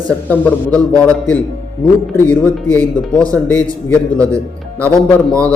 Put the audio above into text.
September முதல் வாரத்தில் 125% உயர்ந்துள்ளது. நவம்பர் மாத.